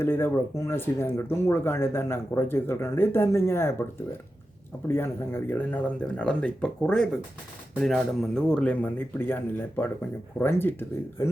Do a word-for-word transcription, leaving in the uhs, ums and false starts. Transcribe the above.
இதை விட குணசிதாங்கிறது உங்களுக்காண்டி தான் நான் குறைச்சிக்கிறேன் தன்னை நியாயப்படுத்துவார். அப்படியான சங்கதிகள் நடந்து நடந்த இப்போ குறைவு. வெளிநாடும் வந்து ஊர்லேயும் வந்து இப்படியான நிலைப்பாடு கொஞ்சம் குறைஞ்சிட்டுது.